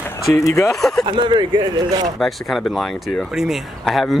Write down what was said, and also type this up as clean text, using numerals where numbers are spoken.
You go? I'm not very good at it at all. I've actually kind of been lying to you. What do you mean? I haven't